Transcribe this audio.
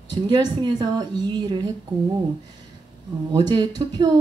준결승에서 2위를 했고 어제 투표.